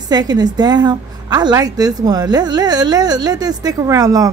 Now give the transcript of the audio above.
Second is down. I like this one. Let this stick around longer.